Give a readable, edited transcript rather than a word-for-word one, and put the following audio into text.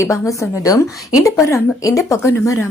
தீபாவும் சொன்னதும் இந்த பக்கம் நம்ம.